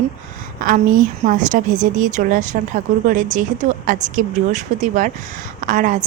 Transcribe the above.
আমি মাছটা ভেজে দিয়ে চলে আসলাম ঠাকুরঘরে। যেহেতু আজকে বৃহস্পতিবার আর আজ।